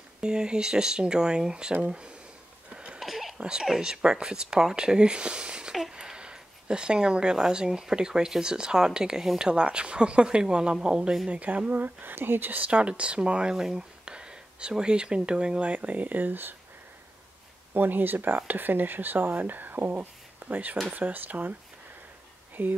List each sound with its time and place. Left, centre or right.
0.2 s speech: centre
2.7 s cough: centre
3.0 s a sound: centre
3.3 s speech: centre
11.2 s speech: right
17.7 s speech: right
22.6 s speech: right